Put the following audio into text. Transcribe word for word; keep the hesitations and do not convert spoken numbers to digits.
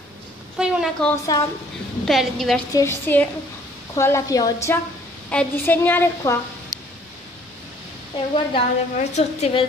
Poi una cosa per divertirsi con la pioggia è disegnare qua. E guardate, per tutti.